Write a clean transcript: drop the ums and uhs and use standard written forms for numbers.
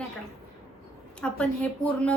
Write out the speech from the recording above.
नाही का, आपण हे पूर्ण.